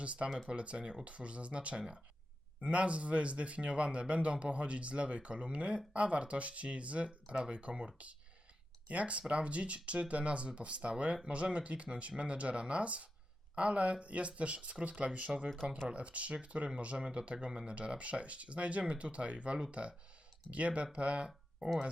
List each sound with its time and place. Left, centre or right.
0.0 s speech: right
0.3 s speech: centre
0.5 s speech: right